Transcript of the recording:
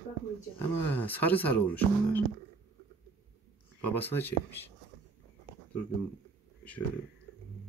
Ama sarı sarı olmuş bunlar. Babasına çekmiş. Dur bir şöyle.